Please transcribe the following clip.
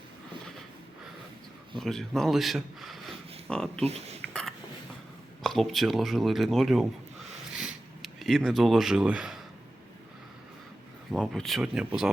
Розігналися, а тут хлопці ложили лінолеум і не доложили. Мабуть, сьогодні або завтра.